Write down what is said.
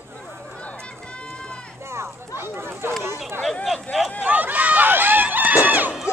Now.